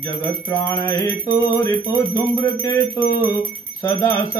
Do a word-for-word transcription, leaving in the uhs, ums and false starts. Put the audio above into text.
जगत्प्राण हेतु रिपु धूम्रकेतु सदा।